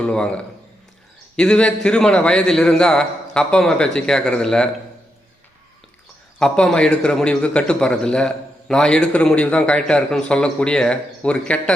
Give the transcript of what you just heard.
சொல்லுவாங்க. இதுவே திருமண வயதில் இருந்தால் அப்பா அம்மா பேச்சை கேட்குறதில்ல, அப்பா அம்மா எடுக்கிற முடிவுக்கு கட்டுப்படுறதில்ல, நான் எடுக்கிற முடிவு தான் கரெக்டாக இருக்குன்னு சொல்லக்கூடிய ஒரு கெட்ட